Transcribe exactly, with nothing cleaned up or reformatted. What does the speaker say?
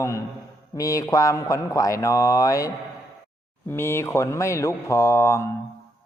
มีความขวนขวายน้อย มีขนไม่ลุกพอง